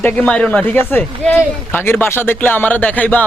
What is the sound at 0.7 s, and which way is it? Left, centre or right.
Speech, left.